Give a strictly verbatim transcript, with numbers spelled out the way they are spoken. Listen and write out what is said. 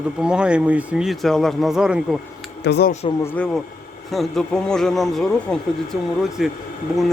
Допомагає моїй сім'ї, це Олег Назаренко. Казав, що, можливо, допоможе нам з горохом, хоч у цьому році був.